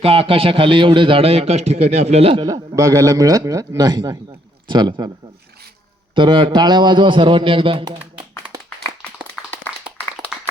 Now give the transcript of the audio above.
एका आकाशाखाली एवढे झाडं एकाच ठिकाणी आपल्याला बघायला मिळत नाही. चला तर टाळ्या वाजवा सर्वांनी एकदा.